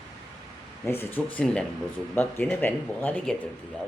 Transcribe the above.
Neyse, çok sinirlerim bozuldu. Bak gene beni bu hale getirdi ya.